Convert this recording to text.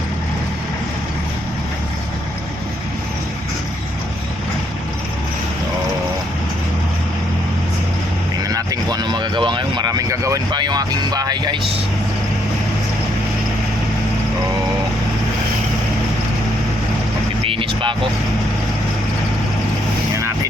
So, tingnan natin kung ano magagawa ngayon. Maraming gagawin pa yung aking bahay, guys. So, magpipinis pa ako. Tingnan natin.